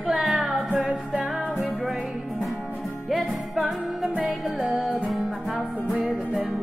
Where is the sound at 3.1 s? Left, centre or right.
Centre.